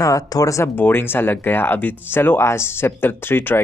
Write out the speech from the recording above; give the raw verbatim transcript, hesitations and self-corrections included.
थोड़ा सा बोरिंग सा लग गया अभी। चलो आज chapter three try.